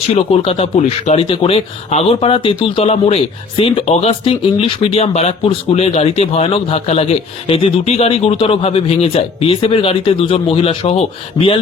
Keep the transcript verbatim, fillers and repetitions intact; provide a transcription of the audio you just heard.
ছিল কলকাতা পুলিশ। গাড়িতে করে আগরপাড়া তেঁতুলতলা মোড়ে Saint Augustine English medium Barrackpore স্কুলের গাড়িতে ভয়ানক ধাক্কা লাগে। এতে দুটি গাড়ি গুরুতরভাবে ভেঙে যায়। বিএসএফ এর গাড়িতে দুজন মহিলা সহ বিয়াল্লিশ।